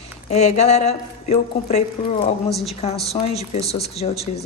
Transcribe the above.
Galera, eu comprei por algumas indicações de pessoas que já utilizaram.